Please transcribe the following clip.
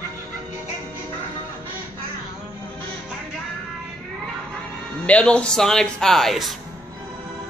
Metal Sonic's eyes.